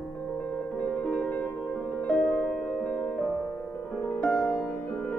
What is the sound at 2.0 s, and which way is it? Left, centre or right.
Music, left.